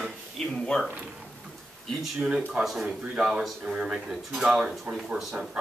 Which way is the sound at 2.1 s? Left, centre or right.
Centre.